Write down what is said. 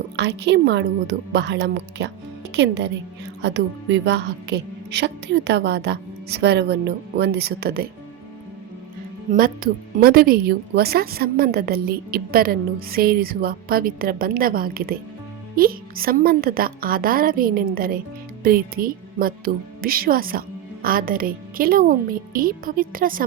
ಆಯ್ಕೆ ಮಾಡುವುದು ಬಹಳ ಮುಖ್ಯ, ಏಕೆಂದರೆ ಅದು ವಿವಾಹಕ್ಕೆ ಶಕ್ತಿಯುತವಾದ ಸ್ವರವನ್ನು ಹೊಂದಿಸುತ್ತದೆ. ಮತ್ತು ಮದುವೆಯು ಹೊಸ ಸಂಬಂಧದಲ್ಲಿ ಇಬ್ಬರನ್ನು ಸೇರಿಸುವ ಪವಿತ್ರ ಬಂಧವಾಗಿದೆ. ಈ ಸಂಬಂಧದ ಆಧಾರವೇನೆಂದರೆ ಪ್ರೀತಿ ಮತ್ತು ವಿಶ್ವಾಸ. ಆದರೆ ಕೆಲವೊಮ್ಮೆ ಈ ಪವಿತ್ರ.